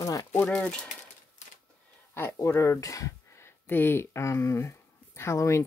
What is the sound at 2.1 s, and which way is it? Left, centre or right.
Speech, left.